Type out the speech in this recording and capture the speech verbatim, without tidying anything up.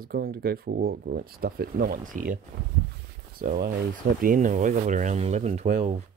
Was going to go for a walk, but went stuff it, no one's here. So I slept in and woke up at around eleven twelve.